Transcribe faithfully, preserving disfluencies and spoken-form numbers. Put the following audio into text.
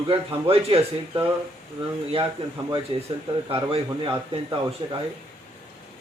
दुर्घटना थांबवायची असेल तर या थांबवायची असेल तर कारवाई होणे अत्यंत आवश्यक आहे.